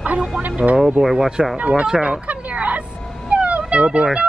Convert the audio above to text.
I don't want him to. Oh boy, watch out, watch out. No, no, Don't come near us. No, no, no, Oh boy.